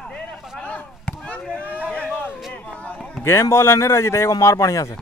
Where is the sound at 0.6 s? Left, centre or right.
Centre.